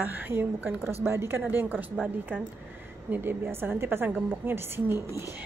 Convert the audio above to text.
Yang bukan crossbody kan, ada yang crossbody kan. Ini dia biasa, nanti pasang gemboknya di sini.